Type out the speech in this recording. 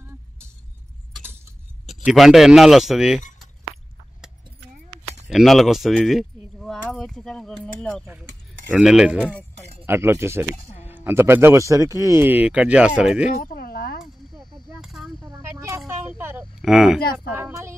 ఈ పంట ఎన్నాళ్ళు వస్తుంది? ఎన్నాళ్ళకి వస్తుంది ఇది? ఇది బాగా వచ్చేసరికి 2 నెలలు అవుతుంది. 2 నెలలు అవుతుంది. అట్లా వచ్చేసరికి అంత పెద్దగా వచ్చేసరికి కట్ చేస్తారు ఇది. కట్ చేస్తా ఉంటారు. మళ్ళీ.